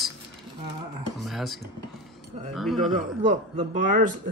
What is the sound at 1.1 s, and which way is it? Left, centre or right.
Speech, centre.